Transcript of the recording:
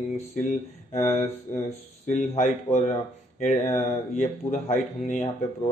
सिल हाइट और ये पूरा हाइट हमने यहाँ पे।